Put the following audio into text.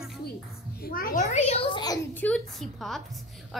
Sweets. Oreos and Tootsie Pops.